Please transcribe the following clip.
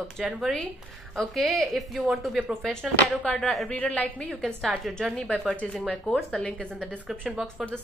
Of January. Okay, if you want to be a professional tarot card reader like me, you can start your journey by purchasing my course. The link is in the description box for the